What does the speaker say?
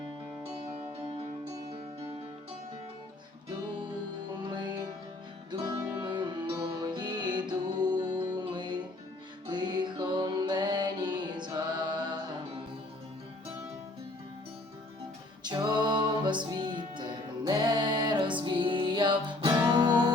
Думи, думи мої, думи, лихо мені з вами. Чом вас вітер не розвіяв?